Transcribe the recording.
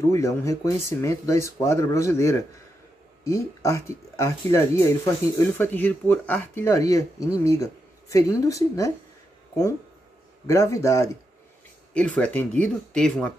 Patrulha, um reconhecimento da esquadra brasileira e artilharia. Ele foi atingido por artilharia inimiga, ferindo-se, né, com gravidade. Ele foi atendido, teve uma